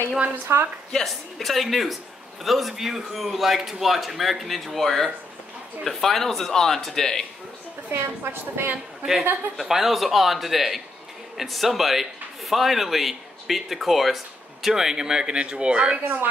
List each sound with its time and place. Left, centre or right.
0.5 s a woman's voice: right
0.9 s speech: centre
7.9 s a woman's voice: right
9.6 s speech: centre
16.0 s speech: right